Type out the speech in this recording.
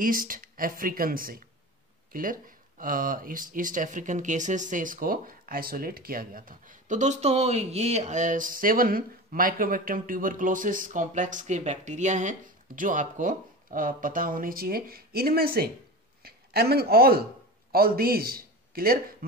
East African से, clear, east African cases से इसको आइसोलेट किया गया था। तो दोस्तों ये 7 Mycobacterium tuberculosis complex के बैक्टीरिया हैं जो आपको पता होने चाहिए। इनमें से among all these, clear,